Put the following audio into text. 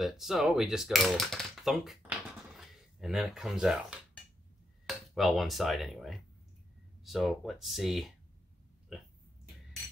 So we just go thunk, and then it comes out. Well, one side anyway. So let's see.